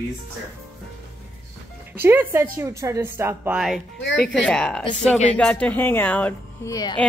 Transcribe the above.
She had said she would try to stop by because, yeah, so we got to hang out. Yeah.